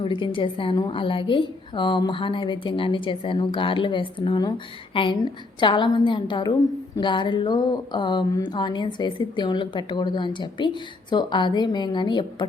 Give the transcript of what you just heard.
ఉడికించేసాను. అలాగే మహానైవేద్యం కానీ చేశాను, గారెలు వేస్తున్నాను. అండ్ చాలామంది అంటారు గారెల్లో ఆనియన్స్ వేసి దేవుళ్ళకి పెట్టకూడదు అని చెప్పి. సో అదే మేము కానీ ఎప్పటి.